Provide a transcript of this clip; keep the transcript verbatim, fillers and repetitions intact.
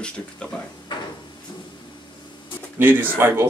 Stück dabei. Nee, die zwei Wochen.